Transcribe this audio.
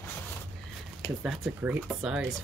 Because that's a great size.